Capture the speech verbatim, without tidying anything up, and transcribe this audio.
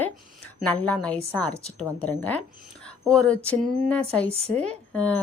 நல்லா நைஸாக அரைச்சிட்டு வந்துடுங்க. ஒரு சின்ன சைஸு.